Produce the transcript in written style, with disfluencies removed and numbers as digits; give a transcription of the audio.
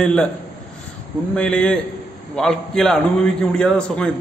இல்லை, உண்மையிலேயே வாழ்க்கையில் அனுபவிக்க முடியாத சுகம்.